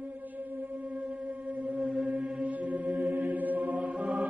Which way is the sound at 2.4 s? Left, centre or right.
Right.